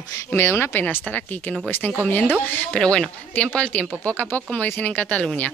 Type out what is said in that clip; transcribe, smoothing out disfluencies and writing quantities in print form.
Y me da una pena estar aquí, que no estén comiendo, pero bueno, tiempo al tiempo, poco a poco, como dicen en Cataluña.